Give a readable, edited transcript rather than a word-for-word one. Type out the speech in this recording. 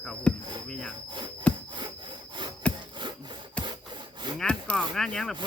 เข้าห่มก็บ่เป็นหยัง งานก่องานหยังล่ะฝ